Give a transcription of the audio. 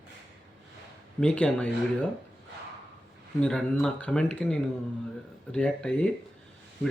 మీకే అన్న ఈ వీడియో. మీరు అన్న కమెంట్కి నేను రియాక్ట్ అయ్యి.